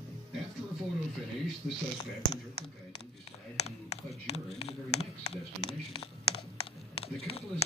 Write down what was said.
After a photo finish, the suspect and her companion decide to adjourn to their next destination. The couple is